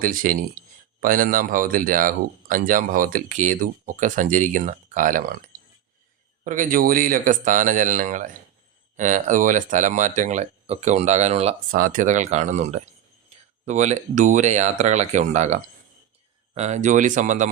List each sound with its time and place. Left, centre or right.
0.0 s speech: right
6.4 s speech: right